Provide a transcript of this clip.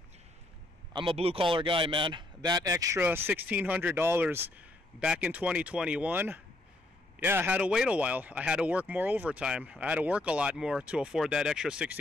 I'm a blue collar guy, man. That extra $1,600 back in 2021, yeah, I had to wait a while. I had to work more overtime. I had to work a lot more to afford that extra